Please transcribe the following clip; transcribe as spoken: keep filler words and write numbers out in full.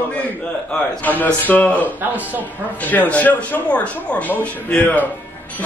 All right. I messed up. That was so perfect. Jalen, show, show more, show more emotion, man. Yeah.